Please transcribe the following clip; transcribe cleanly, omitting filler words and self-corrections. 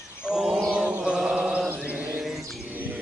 Over the